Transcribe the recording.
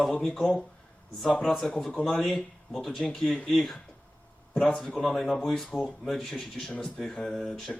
Zawodnikom za pracę, jaką wykonali, bo to dzięki ich pracy wykonanej na boisku my dzisiaj się cieszymy z tych trzech.